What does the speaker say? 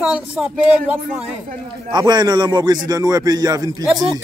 San peye, nou pap fè anyen. Aprè 1 an lanmò prezidan, nou wè peyi a vin pi di.